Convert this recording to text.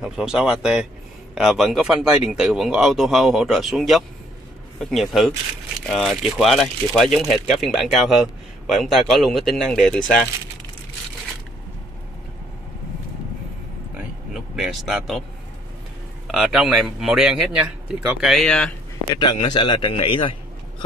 Hộp số 6AT. Vẫn có phanh tay điện tử, vẫn có auto hold hỗ trợ xuống dốc, rất nhiều thứ. Chìa khóa đây, chìa khóa giống hệt các phiên bản cao hơn. Và chúng ta có luôn cái tính năng đề từ xa. Đấy, nút đề start stop. Ở trong này màu đen hết nha, chỉ có cái trần nó sẽ là trần nỉ thôi.